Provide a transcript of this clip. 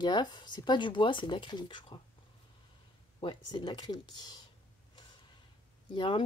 Gaffe, c'est pas du bois, c'est de l'acrylique, je crois. Ouais, c'est de l'acrylique. Il y a un